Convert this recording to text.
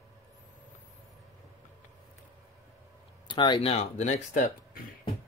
Alright, now the next step.